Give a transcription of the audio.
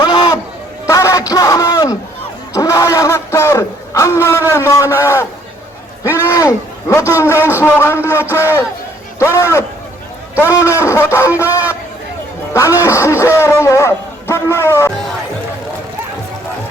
জনাব তারেক রহমান জুলাই আগস্টের আন্দোলনের মহানায়ক, তিনি নতুন যে স্লোগান দিয়েছে, তরুণের প্রথম ভোট ধানের শীষের জন্য।